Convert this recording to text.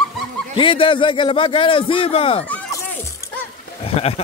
Quítense que le va a caer encima.